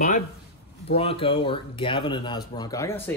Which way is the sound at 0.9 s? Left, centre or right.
Left.